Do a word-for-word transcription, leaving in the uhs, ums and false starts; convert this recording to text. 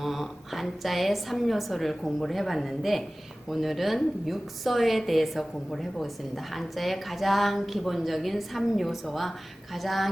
어, 한자의 삼 요소를 공부를 해봤는데 오늘은 육서에 대해서 공부를 해보겠습니다. 한자의 가장 기본적인 삼 요소와 가장